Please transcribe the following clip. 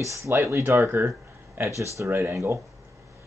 Slightly darker at just the right angle.